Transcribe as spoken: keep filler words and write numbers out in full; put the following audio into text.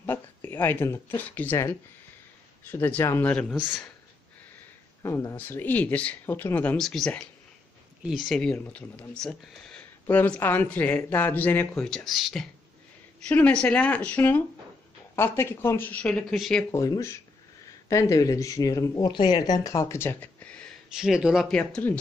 Bak aydınlıktır. Güzel. Şurada camlarımız. Ondan sonra iyidir. Oturma odamız güzel. İyi, seviyorum oturma odamızı. Buramız antre. Daha düzene koyacağız işte. Şunu mesela, şunu alttaki komşu şöyle köşeye koymuş. Ben de öyle düşünüyorum. Orta yerden kalkacak. Şuraya dolap yaptırınca.